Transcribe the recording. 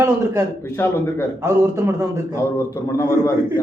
வந்திருக்காரு. விஷால் வந்திருக்காரு. அவர் ஒருத்தர் மட்டும் தான் வந்திருக்காரு. அவர் ஒருத்தர் மட்டும் தான் வருவார்.